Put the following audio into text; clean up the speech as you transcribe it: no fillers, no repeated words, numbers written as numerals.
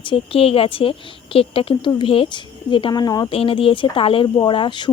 Cake আছে, কেকটা কিন্তু ভেজ, যেটা আমার ননদ এনে দিয়েছে, তালের বড়া।